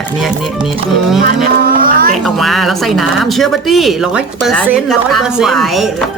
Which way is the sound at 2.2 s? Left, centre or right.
Centre.